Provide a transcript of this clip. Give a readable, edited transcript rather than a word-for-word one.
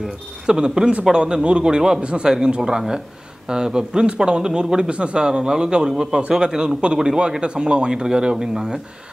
Sir, இப்போ இந்த Prince படம் வந்து 100 கோடி ரூபா பிஸ்னஸ் ஆயிருக்குன்னு சொல்கிறாங்க. இப்போ பிரின்ஸ் படம் வந்து 100 கோடி பிஸ்னஸ் ஆகிற அளவுக்கு அவருக்கு இப்போ சிவகார்த்திகேயன் 30 கோடி ரூபா கிட்ட சம்பளம் வாங்கிட்டு இருக்காரு அப்படின்னாங்க.